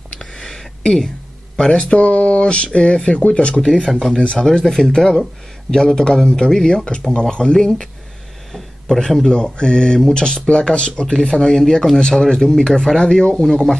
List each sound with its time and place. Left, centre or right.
0.2 s a sound: centre
1.7 s speech: left
4.5 s speech: centre
7.6 s speech: centre
9.3 s speech: left